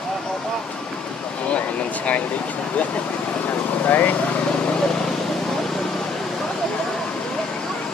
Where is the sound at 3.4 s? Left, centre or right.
Left.